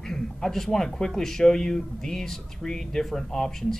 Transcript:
I just want to quickly show you these three different options.